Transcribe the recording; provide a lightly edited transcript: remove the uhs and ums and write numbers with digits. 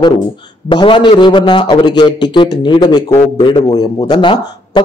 ಅವರು ಭವಾನಿ ರೇವಣ್ಣ ಅವರಿಗೆ ಟಿಕೆಟ್ ನೀಡಬೇಕೋ ಬೇಡವೋ ಎಂಬುದನ್ನು.